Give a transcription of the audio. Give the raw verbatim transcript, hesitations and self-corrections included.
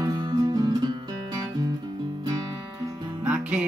And I can't.